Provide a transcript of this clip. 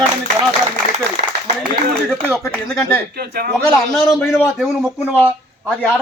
జనాలు మీకు చెప్పేది మన ఇంటికి గురించి చెప్పేది ఒక్కటి. ఎందుకంటే ఒకవేళ అన్నారం పోయినవా, దేవుని మొక్కున్నవా, అది.